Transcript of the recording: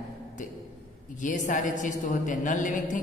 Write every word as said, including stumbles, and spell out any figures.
तो ये सारे चीज तो होते हैं non living thing.